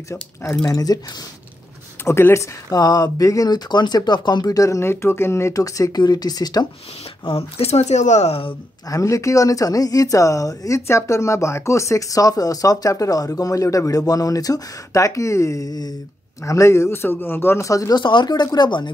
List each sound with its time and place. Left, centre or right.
0.1 s a man's voice: left
0.7 s speech: left
2.0 s a man's voice: left
2.7 s speech: left
8.8 s speech: left
16.4 s a man's voice: left
17.6 s speech: left
17.9 s speech: left